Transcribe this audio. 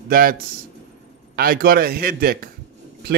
That I got a headache.